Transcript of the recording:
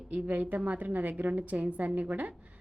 ఇవైతే మాత్రం నా దగ్గర ఉన్న చైన్స్ అన్నీ కూడా.